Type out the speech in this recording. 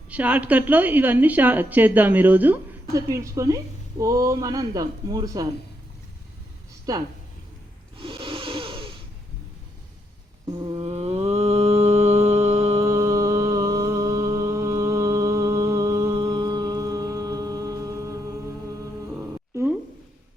Short కట్లో ఇవన్నీ చేద్దాం ఈరోజు. పీల్చుకొని ఓం అనందం 3 సార్లు. స్టార్ట్. 2.